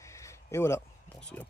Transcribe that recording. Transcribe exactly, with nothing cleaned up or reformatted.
Et voilà. Bon, c'est